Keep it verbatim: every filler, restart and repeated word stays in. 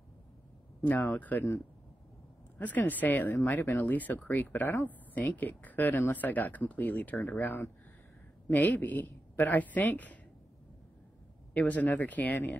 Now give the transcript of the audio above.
No, it couldn't. I was gonna say it, it might have been Aliso Creek, but I don't think it could unless I got completely turned around. Maybe, but I think it was another canyon.